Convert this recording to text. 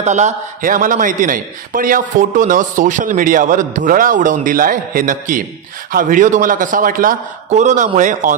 आला हे आम्हाला माहिती नाही, पण या फोटोनं सोशल मीडियावर धुरळा उडवून दिलाय हे नक्की. हा व्हिडिओ तुम्हाला कसा वाटला? कोरोनामुळे.